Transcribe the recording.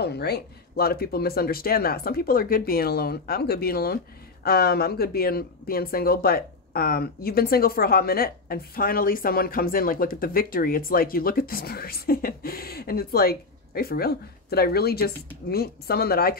Right? A lot of people misunderstand that. Some people are good being alone. I'm good being alone. I'm good being single, but you've been single for a hot minute and finally someone comes in. Like, look at the victory. It's like you look at this person and it's like, are you for real? Did I really just meet someone that I